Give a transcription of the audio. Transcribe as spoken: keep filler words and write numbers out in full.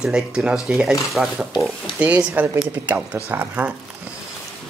Like toen als je ingeplakt, oh, deze gaat een beetje pikanter zijn, hè?